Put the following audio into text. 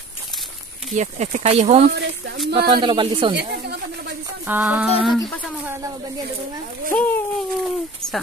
Y este callejón va para donde los Baldizones. Ah. Aquí pasamos cuando andamos vendiendo con Sí.